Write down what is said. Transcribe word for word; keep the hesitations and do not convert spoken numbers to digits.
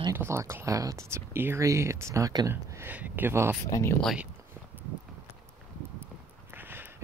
Behind a lot of clouds, it's eerie, it's not gonna give off any light.